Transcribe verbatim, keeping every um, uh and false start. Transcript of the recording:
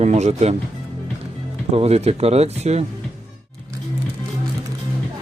Ви можете проводити корекцію.